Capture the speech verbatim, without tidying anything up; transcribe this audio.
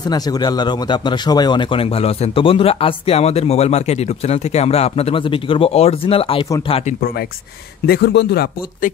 আশা করি আল্লাহর রহমতে আপনারা সবাই অনেক অনেক ভালো আছেন। তো বন্ধুরা, আজকে আমাদের mobile market YouTube channel থেকে আমরা আপনাদের মাঝে বিক্রি করব original iPhone thirteen pro max. দেখুন বন্ধুরা, প্রত্যেক।